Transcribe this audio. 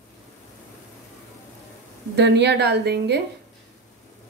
धनिया डाल देंगे।